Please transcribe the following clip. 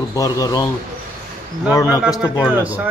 वर्ग रङ वर्ण कस्तो वर्णको?